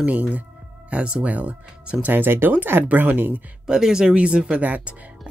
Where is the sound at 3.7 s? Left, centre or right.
Centre.